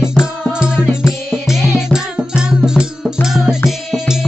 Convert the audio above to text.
कौन मेरे बम बम भोले।